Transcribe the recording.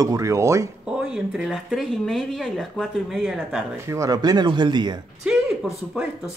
Ocurrió hoy? Hoy entre las 3:30 y las 4:30 de la tarde. Qué bárbaro, plena luz del día. Sí, por supuesto.